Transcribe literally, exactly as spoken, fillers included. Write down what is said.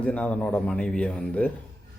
வாஞ்சிநாதனோட மனைவியை வந்து.